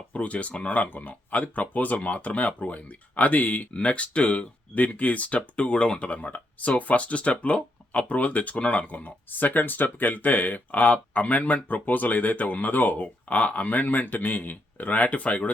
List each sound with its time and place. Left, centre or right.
0.1 s speech: left